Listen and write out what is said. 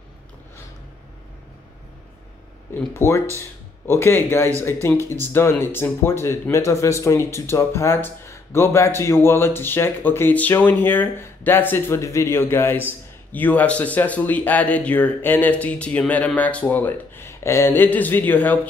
Import. Okay guys, I think it's done. It's imported. MetaFest 22 top hat. Go back to your wallet to check. Okay, it's showing here. That's it for the video, guys. You have successfully added your NFT to your MetaMask wallet. And if this video helped